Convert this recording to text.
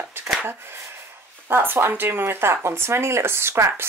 Together. That's what I'm doing with that one. So any little scraps